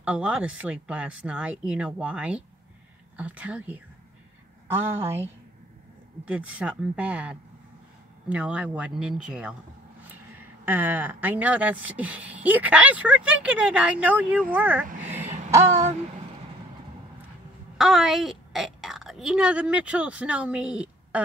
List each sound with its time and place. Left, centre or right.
0.0 s speech: centre
6.2 s speech: centre
10.6 s speech: centre
15.7 s speech: right
17.7 s a woman's voice: centre